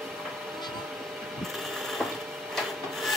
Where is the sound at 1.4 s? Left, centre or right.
Centre.